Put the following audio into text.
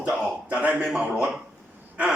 จะออกจะได้ไม่เมารถ